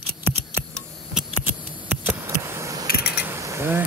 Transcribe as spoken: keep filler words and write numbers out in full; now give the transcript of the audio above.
Okay.